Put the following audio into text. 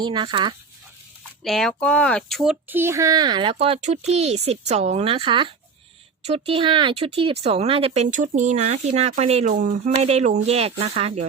นะคะ แล้วก็ชุดที่5แล้วก็ชุดที่12นะคะ ชุดที่5ชุดที่12น่าจะเป็นชุดนี้นะ ที่นาคไม่ได้ลงแยกนะคะ เดี๋ยว